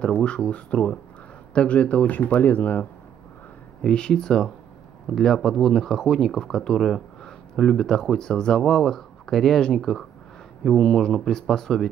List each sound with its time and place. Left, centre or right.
0.0 s speech: centre
3.8 s speech: centre